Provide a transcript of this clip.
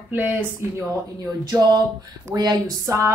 Place, in your job, where you serve.